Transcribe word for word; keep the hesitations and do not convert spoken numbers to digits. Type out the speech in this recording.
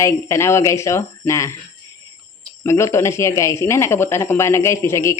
Ay, tanawa guys oh, na. Magluto na siya guys. Ina nakabutan na kung bana guys, bisag.